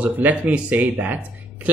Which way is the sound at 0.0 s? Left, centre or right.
Right.